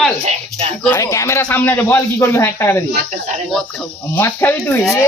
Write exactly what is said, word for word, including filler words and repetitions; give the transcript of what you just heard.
আরে ক্যামেরা সামনে আছে, বল কি করবি হাজার টাকা দিয়ে? মদ খাবো। মদ খাবি তুই?